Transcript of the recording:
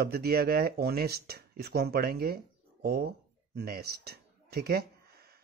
शब्द दिया गया है ऑनेस्ट, इसको हम पढ़ेंगे ऑनेस्ट, ठीक है।